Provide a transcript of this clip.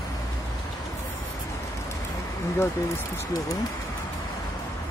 Мигалка спичка qo'ying.